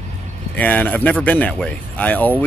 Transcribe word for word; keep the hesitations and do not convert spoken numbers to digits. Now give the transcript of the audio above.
And I've never been that way. I always